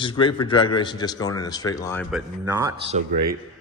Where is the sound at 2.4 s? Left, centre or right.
Centre.